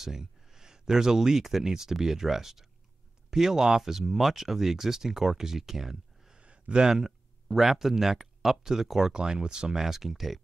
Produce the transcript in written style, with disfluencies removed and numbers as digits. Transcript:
There's a leak that needs to be addressed. Peel off as much of the existing cork as you can. Then wrap the neck up to the corkline with some masking tape.